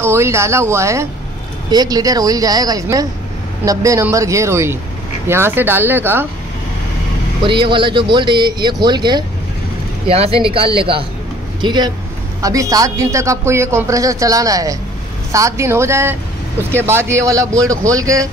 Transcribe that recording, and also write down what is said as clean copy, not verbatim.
Oil डाला हुआ है, 1 लीटर ऑयल जाएगा इसमें, 90 number gear oil यहाँ से डालने का। और ये वाला जो बोल्ट है ये खोल के यहाँ से निकाल लेगा, ठीक है। अभी 7 दिन तक आपको ये कंप्रेसर चलाना है। 7 दिन हो जाए उसके बाद ये वाला बोल्ट खोल के।